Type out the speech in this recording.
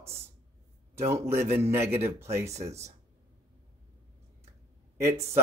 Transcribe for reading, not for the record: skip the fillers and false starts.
Don't live in negative places. It